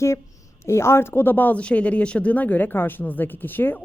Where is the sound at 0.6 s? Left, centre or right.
Left.